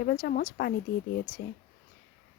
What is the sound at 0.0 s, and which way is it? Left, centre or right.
Speech, left.